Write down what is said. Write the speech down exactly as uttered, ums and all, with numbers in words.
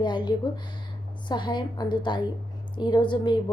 వాల్యూకు సహాయం అందుతాయి. ఈరోజు మీ.